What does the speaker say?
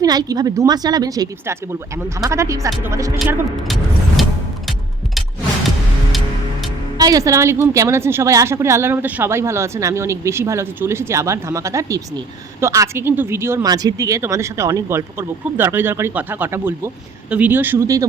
Phenyl কিভাবে 2 মাস চালাবেন সেই টিপসটা আজকে বলবো। এমন ধামাকাদার টিপস আজকে তোমাদের সাথে শেয়ার করবো। হাই, আসসালামু আলাইকুম, কেমন আছেন সবাই? আশা করি আল্লাহর রহমতে সবাই ভালো আছেন। আমি অনেক বেশি ভালো আছি। চলে এসেছি আবার ধামাকাদার টিপস নিয়ে। তো আজকে কিন্তু ভিডিওর মাঝের দিকে তোমাদের সাথে অনেক গল্প করব, খুব দরকারি দরকারি কথা কটা বলবো। তো ভিডিওর শুরুতেই।